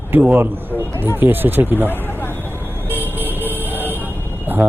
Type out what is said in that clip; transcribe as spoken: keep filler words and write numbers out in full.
One দেখে এসেছে কিনা। হ্যাঁ।